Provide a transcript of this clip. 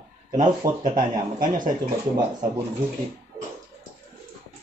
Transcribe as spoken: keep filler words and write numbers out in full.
Knalpot katanya. Makanya saya coba-coba sabun Zuki.